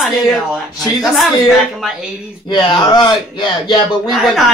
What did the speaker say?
Skier. She's a skier. I was back in my 80s. Yeah, all right. Yeah, but we went.